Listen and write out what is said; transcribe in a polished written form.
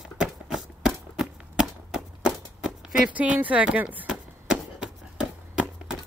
15 seconds.